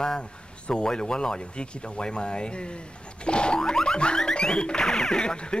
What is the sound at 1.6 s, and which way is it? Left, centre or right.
Music, left.